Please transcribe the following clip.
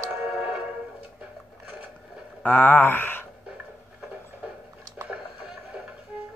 Ah.